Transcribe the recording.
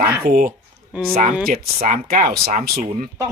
3 คู่ 37 39 30